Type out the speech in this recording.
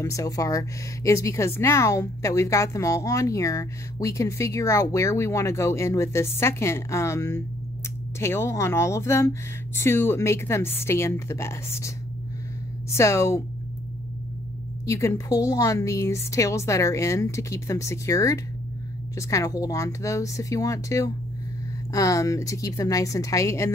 So far is because now that we've got them all on here, we can figure out where we want to go in with the second tail on all of them to make them stand the best. So you can pull on these tails that are in to keep them secured. Just kind of hold on to those if you want to keep them nice and tight. And